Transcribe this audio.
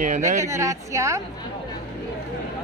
Energii. Regeneracja.